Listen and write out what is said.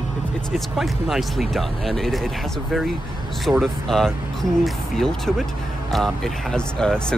It's quite nicely done, and it has a very sort of cool feel to it. It has a sense.